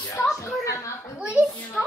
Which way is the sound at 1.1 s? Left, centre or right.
Centre.